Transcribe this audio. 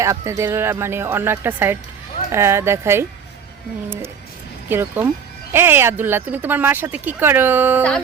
আপনাদের মানে অন্য একটা সাইড দেখাই কিরকম। এই আব্দুল্লাহ, তুমি তোমার মার সাথে কি করো?